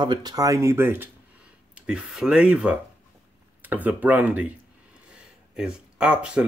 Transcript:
Have a tiny bit. The flavour of the brandy is absolutely.